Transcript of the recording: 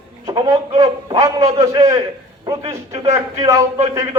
সমগ্র বাংলাদেশে প্রতিষ্ঠিত একটি রাজনৈতিক।